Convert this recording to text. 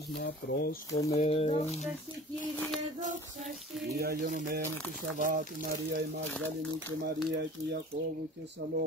Να πρόσχομεν. Δόξα σοι, Κύριε, δόξα σοι. Δια γενομένου του Σαββάτου Μαρία η Μαγδαληνή και Μαρία η του Ιακώβου και Σαλόμ.